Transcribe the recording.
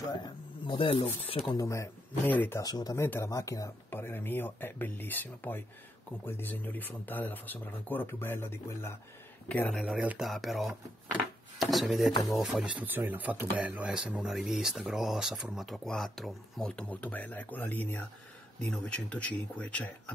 Cioè, il modello secondo me merita assolutamente, la macchina, a parere mio, è bellissima, poi con quel disegno lì frontale la fa sembrare ancora più bella di quella che era nella realtà, però se vedete il nuovo foglio istruzioni l'hanno fatto bello, sembra una rivista grossa, formato A4, molto molto bella. Ecco, la linea di 905 c'è.